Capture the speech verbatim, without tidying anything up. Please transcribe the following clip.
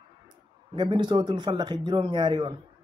Nga bind sootul Fallaxi juróom-ñaari yoon.